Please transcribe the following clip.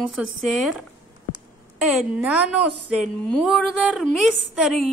Vamos a hacer enanos en Murder Mystery.